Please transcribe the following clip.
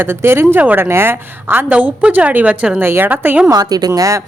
தெரிஞ்ச உடனே அந்த உப்பு ஜாடி வச்சிருந்த இடத்தையும் மாத்திடுங்க.